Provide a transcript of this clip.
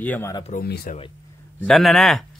ये हमारा प्रोमिस है भाई, डन है ना।